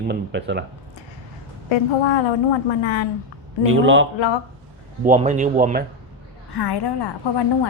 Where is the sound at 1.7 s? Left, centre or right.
Left.